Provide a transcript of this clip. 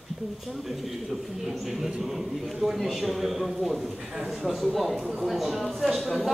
Ніхто нічого не проводив. Скасував прокурор. Це ж.